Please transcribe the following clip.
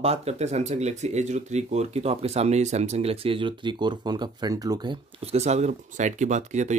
बात करते हैं Samsung Galaxy A03 Core की, तो आपके सामने ये Samsung Galaxy A03 Core phone का फ्रंट लुक है। उसके साथ अगर साइड की बात की जाए तो।